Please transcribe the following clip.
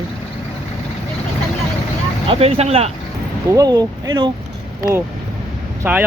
Ah, pwede sangla. Oo, oh, ayun oh. Oh. Sayang.